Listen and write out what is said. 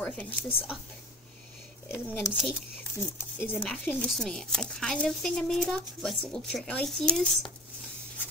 I finish this up, is I'm going to take, I'm actually going to do something I kind of think I made up, but it's a little trick I like to use.